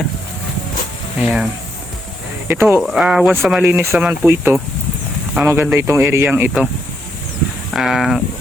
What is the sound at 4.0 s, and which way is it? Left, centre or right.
Speech, centre.